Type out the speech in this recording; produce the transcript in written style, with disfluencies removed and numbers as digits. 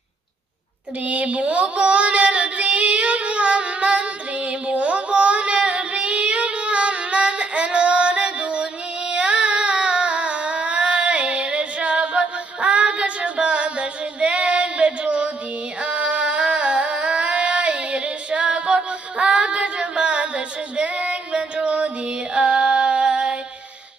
ত্রিভুবনের প্রিয় মুহাম্মদ, ত্রিভুবনের প্রিয় মুহাম্মদ এলো রে দুনিয়ায়। সাগর আকাশ বাতাস দেখবে যদি আয়, সাগর আকাশ বাতাস দেখবে যদি আয়।